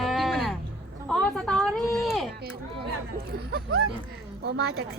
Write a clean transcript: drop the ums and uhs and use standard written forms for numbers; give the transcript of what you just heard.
โอ้สตอรี่ โอมาจาก